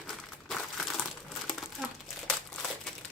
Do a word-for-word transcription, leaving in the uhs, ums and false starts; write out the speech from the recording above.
Oh.